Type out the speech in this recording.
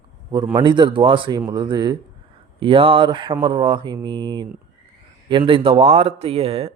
ஒரு மனிதர் துவா செய்யும் பொழுது யா அர்ஹமர் ராஹிமீன் என்ற இந்த வார்த்தையை